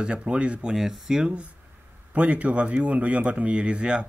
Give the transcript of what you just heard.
Upload zipo kwenye seals. Project overview ndio hiyo ambayo tumeielezea.